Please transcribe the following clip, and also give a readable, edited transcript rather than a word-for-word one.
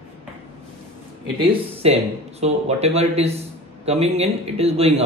It is same. So whatever it is coming in, it is going out.